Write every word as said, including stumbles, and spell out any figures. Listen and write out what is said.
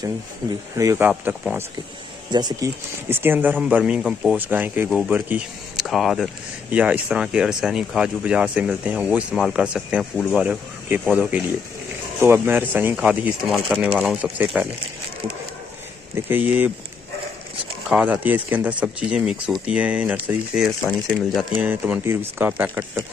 Video का आप तक पहुंच सके। जैसे कि इसके अंदर हम वर्मी कंपोस्ट, गाय के गोबर की खाद या इस तरह के रासायनिक खाद जो बाज़ार से मिलते हैं वो इस्तेमाल कर सकते हैं फूल वाले के पौधों के लिए। तो अब मैं रासायनिक खाद ही इस्तेमाल करने वाला हूँ। सबसे पहले देखिए ये खाद आती है, इसके अंदर सब चीज़ें मिक्स होती हैं, नर्सरी से आसानी से मिल जाती हैं। ट्वेंटी रुपीज़ का पैकेट।